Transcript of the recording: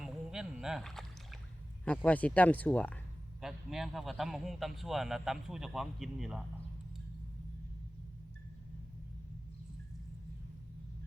บักหุ่งเว้นนะ หากว่าสิตำสั่ว ก็แม่นครับก็ตำบักหุ่งตำซั่วน่ะตำสู้เจ้าของกินนี่ล่ะ